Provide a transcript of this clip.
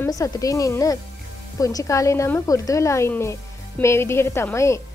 සතුටින් ඉන්න පුංචි කාලේ ඉඳන්ම පුරුදු වෙලා ඉන්නේ. මේ විදිහට තමයි.